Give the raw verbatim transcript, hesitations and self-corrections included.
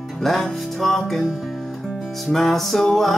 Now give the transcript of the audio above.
Laugh, talking, smile so wide.